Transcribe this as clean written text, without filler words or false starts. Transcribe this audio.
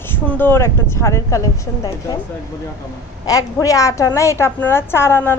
সুন্দর একটা ঝাড়ের কালেকশন দেখেন। 1 ভরি 8 আনা। এটা আপনারা 4 আনার।